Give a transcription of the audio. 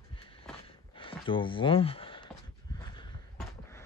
دوم.